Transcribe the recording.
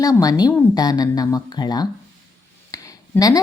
ಮನೆ ಉಂಟಾ ನನ್ನ ಮಕ್ಕಳ? ನನ್ನ.